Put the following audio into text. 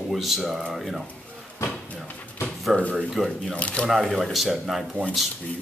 Was, very, very good. You know, coming out of here, like I said, 9 points. We